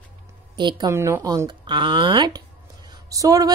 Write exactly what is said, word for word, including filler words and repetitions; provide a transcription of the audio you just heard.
એકમનો અંક આઠ, સોળ.